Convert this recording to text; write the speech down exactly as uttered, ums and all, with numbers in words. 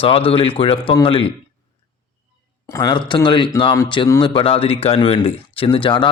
ഫസാദുകളിൽ, കുഴപ്പങ്ങളിൽ, അനർത്ഥങ്ങളിൽ നാം ചെന്ന് പെടാതിരിക്കാൻ വേണ്ടി, ചെന്ന് ചാടാ.